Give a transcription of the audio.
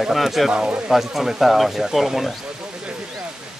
Mä en tiedä, ollut. Tai sitten se oli tää Oliko se kolmonen?